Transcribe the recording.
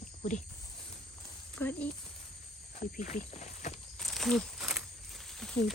ดูดิ เปิดอีก พี่พี่พี่ นี่ นี่